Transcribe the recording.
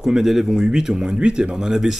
Combien d'élèves ont eu 8 ou moins de 8? Et bien, on en avait